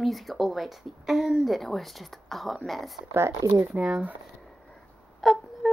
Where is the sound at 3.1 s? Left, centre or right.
Right.